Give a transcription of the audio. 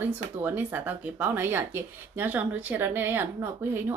Leej txhua tus uas nej xav tau kev paub na yom, ces nyob zoo hnub tshiab rau nej na yom, hnub no kuj yog ib hnub.